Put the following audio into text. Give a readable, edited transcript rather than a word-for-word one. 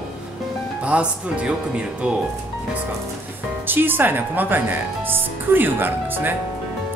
バースプーンってよく見るといいですか、小さいね、細かいね、スクリューがあるんですね。